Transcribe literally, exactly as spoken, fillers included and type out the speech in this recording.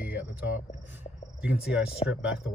At the top. You can see I stripped back the